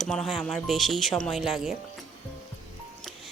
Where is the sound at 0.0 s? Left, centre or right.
Centre.